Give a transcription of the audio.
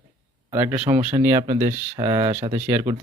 আর একটা সমস্যা নিয়ে আপনাদের সাথে শেয়ার করতে।